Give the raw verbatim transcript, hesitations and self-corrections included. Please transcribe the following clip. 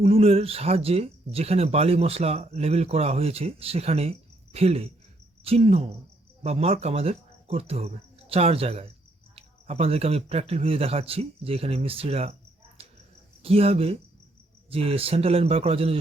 উলুনের সাহায্যে যেখানে বালি মশলা লেবেল করা হয়েছে সেখানে ফেলে চিহ্ন বা মার্ক আমাদের করতে হবে চার জায়গায়। আপনাদেরকে আমি প্র্যাকটিক্যাল ভিডিও দেখাচ্ছি যে এখানে মিস্ত্রিরা কীভাবে যে সেন্টার লাইন বার করার জন্য যে।